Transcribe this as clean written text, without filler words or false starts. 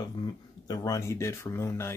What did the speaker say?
the run he did for Moon Knight.